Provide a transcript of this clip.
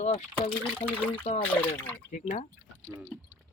10টা যদি খালি রুই পাওয়া যায় রে ভাই, ঠিক না? হুম।